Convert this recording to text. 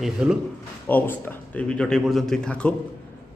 এই হলো অবস্থা। তো এই ভিডিওটা এই পর্যন্তই থাকুক।